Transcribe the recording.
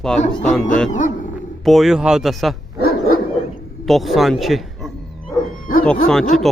Larımızdandır. Boyu hardasa 92 92.